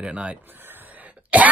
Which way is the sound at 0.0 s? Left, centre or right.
Right.